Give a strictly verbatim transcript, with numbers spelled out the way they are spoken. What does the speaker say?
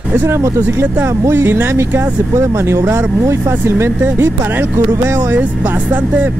Es una motocicleta muy dinámica, se puede maniobrar muy fácilmente y para el curveo es bastante,